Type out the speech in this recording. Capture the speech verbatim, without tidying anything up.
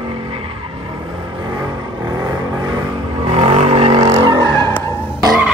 (no speech)